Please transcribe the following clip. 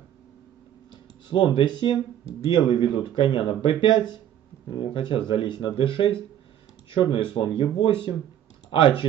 Слон d7, белые ведут коня на b5, ну, хотят залезть на d6, черный слон e8, а4.